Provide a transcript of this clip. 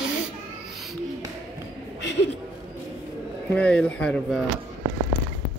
هاي الحرباء.